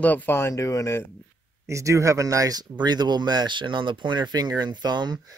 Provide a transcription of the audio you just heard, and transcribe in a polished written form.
Up fine doing it. These do have a nice breathable mesh, and on the pointer finger and thumb,